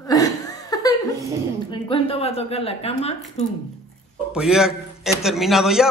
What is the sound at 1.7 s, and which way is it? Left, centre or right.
A woman's voice, centre.